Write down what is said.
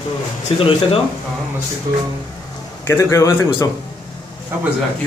¿Sí te lo viste todo? Ah, más que todo. ¿Qué más te gustó? Ah, pues aquí.